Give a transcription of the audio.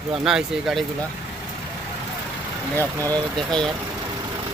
রওনা হয়েছে এই গাড়িগুলা, আমি আপনারা দেখাই। আর।